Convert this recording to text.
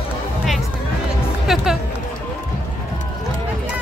Paxton Brooks.